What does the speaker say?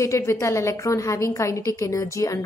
With an electron having kinetic energy and